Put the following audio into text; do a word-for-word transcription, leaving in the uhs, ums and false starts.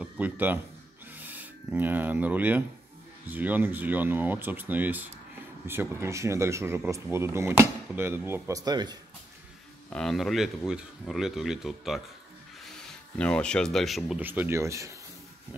От пульта на руле, зеленый к зеленому. Вот, собственно, весь и все подключение. Дальше уже просто буду думать, куда этот блок поставить. А на руле это будет, на руле это выглядит вот так. Вот, сейчас дальше буду что делать.